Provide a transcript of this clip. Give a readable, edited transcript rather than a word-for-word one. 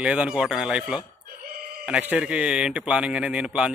లేదనుకోవటమే లైఫ్లో. నెక్స్ట్ ఇయర్కి ఏంటి ప్లానింగ్ అని నేను ప్లాన్.